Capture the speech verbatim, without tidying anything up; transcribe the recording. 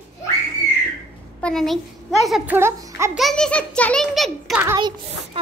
पता नहीं गाइस, अब छोड़ो, अब जल्दी से चलेंगे गाइस।